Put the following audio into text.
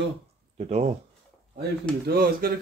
The door. I opened the door. It's got to.